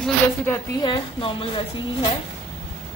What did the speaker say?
जैसी रहती है नॉर्मल वैसी ही है।